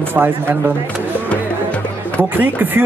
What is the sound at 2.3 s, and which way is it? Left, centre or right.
Speech, right.